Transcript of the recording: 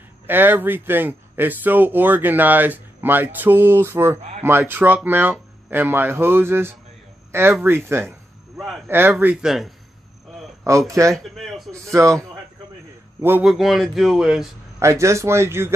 Everything is so organized. My tools for my truck mount and my hoses, everything. Everything. Okay? So what we're going to do is, I just wanted you guys